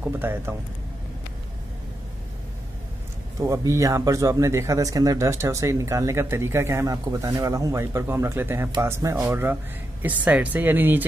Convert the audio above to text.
बता देता हूँ। तो अभी यहाँ पर जो आपने देखा था इसके अंदर डस्ट है, उसे निकालने का तरीका क्या है मैं आपको बताने वाला हूँ। वाइपर को हम रख लेते हैं पास में और इस साइड से यानी नीचे।